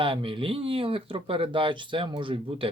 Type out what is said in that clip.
Самі лінії електропередач, це можуть бути.